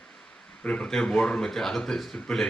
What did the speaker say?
ഒരു പ്രത്യേക ബോർഡറും വെച്ച് അകത്ത് സ്ട്രിപ്പ്.